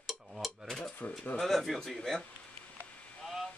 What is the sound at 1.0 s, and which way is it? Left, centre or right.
Speech, left.